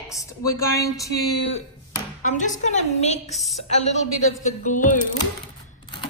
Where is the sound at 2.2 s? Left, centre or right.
Left.